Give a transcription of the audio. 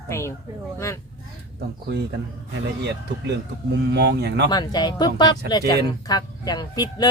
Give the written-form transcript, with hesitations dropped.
ให้ โดย นั่น ต้องคุยกันให้ละเอียดทุกเรื่องทุกมุมมองอย่างเนาะ มั่นใจปึ๊บปั๊บ ต้องให้ชัดเจน แล้วจังคักจังปิดเล